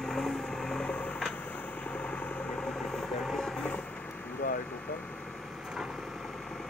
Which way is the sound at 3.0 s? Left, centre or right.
Centre.